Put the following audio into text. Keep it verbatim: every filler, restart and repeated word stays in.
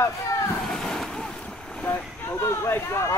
Up. Hold those legs up.